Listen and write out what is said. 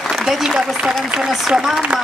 Dedica questa canzone a sua mamma.